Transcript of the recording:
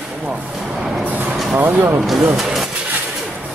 Toma. ¿A dónde iban los?